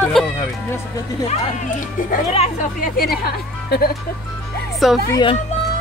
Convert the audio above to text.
Cuidado, Javi. Mira, Sofía tiene hambre. Sofía.